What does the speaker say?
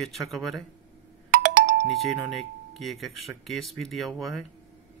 अच्छा कवर है। नीचे इन्होंने एक एक्स्ट्रा केस भी दिया हुआ है।